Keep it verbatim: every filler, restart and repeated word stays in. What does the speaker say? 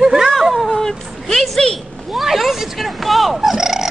No! Casey! What? Don't, it's gonna fall.